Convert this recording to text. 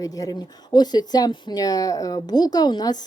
гривень. Ось оця булка у нас.